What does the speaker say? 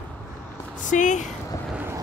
See?